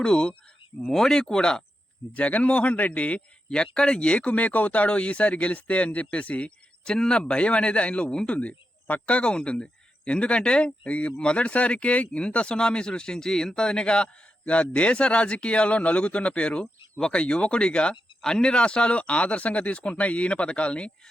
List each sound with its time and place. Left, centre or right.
0.0 s speech: centre
2.1 s speech: left
6.8 s speech: centre